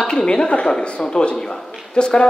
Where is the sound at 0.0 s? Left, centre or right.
Left.